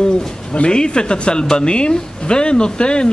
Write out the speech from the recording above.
הוא מעיף את הצלבנים ונותן.